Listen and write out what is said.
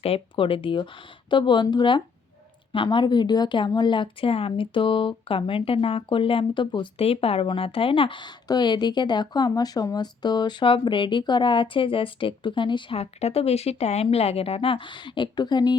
করে দিও। তো বন্ধুরা, আমার ভিডিও কেমন লাগছে আমি তো কমেন্ট না করলে আমি তো বুঝতেই পারবো না, তাই না? তো এদিকে দেখো আমার সমস্ত সব রেডি করা আছে, জাস্ট একটুখানি শাকটা তো বেশি টাইম লাগে না, না একটুখানি।